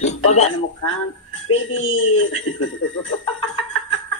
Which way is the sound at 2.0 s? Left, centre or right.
Left.